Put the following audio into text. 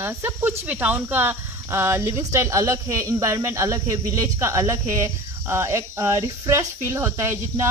सब कुछ भी टाउन का लिविंग स्टाइल अलग है, इन्वायरमेंट अलग है, विलेज का अलग है। एक रिफ्रेश फील होता है। जितना।